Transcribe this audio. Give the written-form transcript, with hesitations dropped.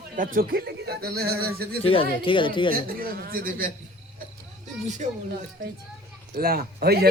তার চোখে লেগে যাবে। ঠিক আছে, ঠিক আছে, ঠিক আছে। না, হয়েছে।